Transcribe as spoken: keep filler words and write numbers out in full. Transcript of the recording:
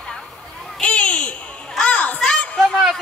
一、二、三。